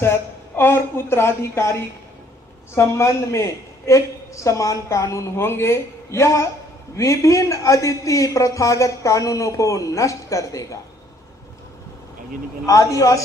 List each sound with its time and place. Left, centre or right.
0.0 s a man's voice: left
12.6 s a man's voice: left